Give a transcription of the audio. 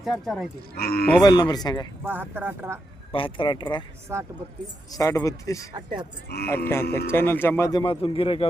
चार चार आहे ते. मोबाईल नंबर सांगा. 7218. 7218. 6032. 6032. 78. 78. चॅनलच्या माध्यमातून गिरायक.